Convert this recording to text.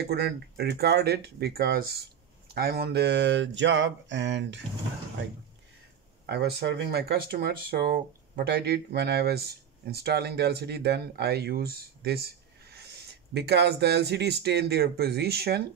I couldn't record it because I'm on the job and I was serving my customers. So what I did when I was installing the LCD, then I use this because the LCD stay in their position.